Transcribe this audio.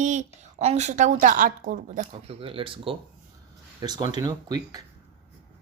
অংশটা ওটা আর্ট করবো, দেখো। Okay, let's go, let's continue quick.